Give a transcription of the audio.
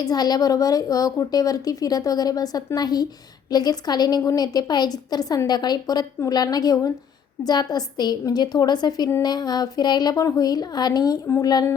झाल्याबरोबर कुठेवरती फिरत वगैरे बसत नाही, लगेच खाली निघून येते. पाहिजे तर संध्याकाळी परत मुलांना घेऊन जात असते. म्हणजे थोडंसं फिरायला पण होईल आणि मुलांना.